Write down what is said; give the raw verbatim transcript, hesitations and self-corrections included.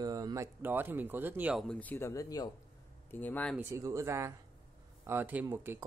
Mạch đó thì mình có rất nhiều, mình sưu tầm rất nhiều. Thì ngày mai mình sẽ gỡ ra uh, thêm một cái.